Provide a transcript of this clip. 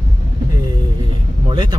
Molesta.